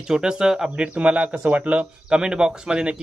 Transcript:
छोटंसं अपडेट तुम्हाला कसं वाटलं, कमेंट बॉक्समध्ये नक्की.